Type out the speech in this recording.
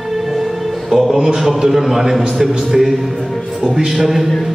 অগম শব্দটার মানে বুঝতে বুঝতে অভিসারের।